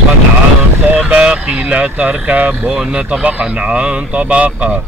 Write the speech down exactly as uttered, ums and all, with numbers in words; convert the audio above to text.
عن طبق لتركبن طبقا عن طبق.